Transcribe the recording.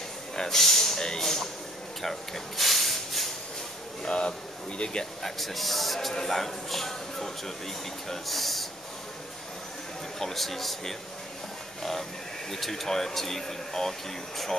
And a carrot cake. We didn't get access to the lounge, unfortunately, because of the policies here. We're too tired to even argue, try.